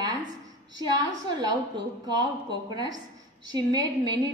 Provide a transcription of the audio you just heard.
She also loved to carve coconuts. She made many.